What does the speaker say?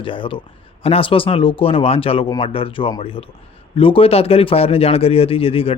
સર્જાયો હતો અને આસપાસના લોકો અને વાહન ચાલકોમાં ડર જોવા મળ્યો હતો. લોકોએ તાત્કાલિક ફાયરને જાણ કરી હતી, જેથી.